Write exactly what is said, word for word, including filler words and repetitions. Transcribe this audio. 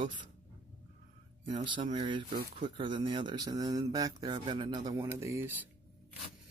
You know, some areas grow quicker than the others. And then in the back there, I've got another one of these.